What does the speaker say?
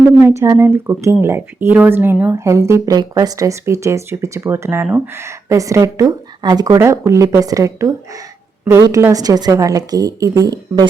To my channel cooking life. ఈరోజు నేను healthy breakfast recipe చేసి చూపించబోతున్నాను. పెసరట్టు, అది కూడా ఉల్లి పెసరట్టు. వెయిట్ లాస్ చేసే వాళ్ళకి ఇది బెస్ట్.